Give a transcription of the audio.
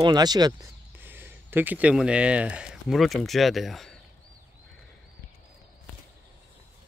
오늘 날씨가 덥기 때문에 물을 좀 줘야 돼요.